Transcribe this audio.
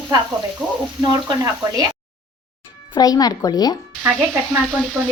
ಉಪ್ಪು ಹಾಕೋಬೇಕು. ಉಪ್ಪು ನೋಡ್ಕೊಂಡು ಹಾಕೊಳ್ಳಿ. ಫ್ರೈ ಮಾಡ್ಕೊಳ್ಳಿ. ಹಾಗೆ ಕಟ್ ಮಾಡ್ಕೊಂಡು.